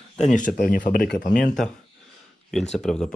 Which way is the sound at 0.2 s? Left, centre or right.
Left.